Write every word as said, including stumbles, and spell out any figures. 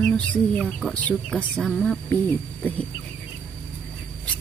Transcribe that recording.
Manusia kok suka sama pitik.